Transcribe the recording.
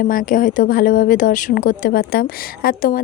মাকে হয়তো ভালোভাবে দর্শন করতে পারতাম। আর তোমার।